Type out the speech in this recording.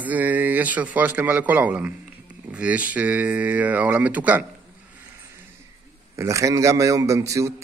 יש רפואה שלמה לכל העולם, ויש העולם מתוקן. ולכן גם היום במציאות.